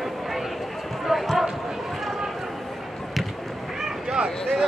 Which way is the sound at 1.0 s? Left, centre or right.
Centre.